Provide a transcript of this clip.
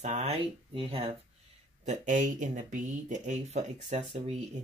Side, you have the A and the B, the A for accessory.